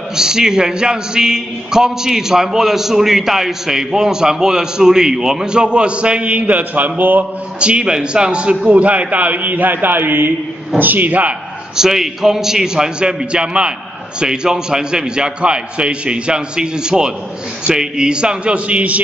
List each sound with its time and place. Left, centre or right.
0.1 s a man's voice: centre
6.4 s speech: right
7.6 s a man's voice: right
10.8 s speech: right
11.7 s a man's voice: centre; by 19.0 s right